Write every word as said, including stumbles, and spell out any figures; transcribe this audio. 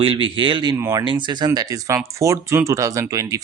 Will be held in morning session, that is from fourth June two thousand twenty.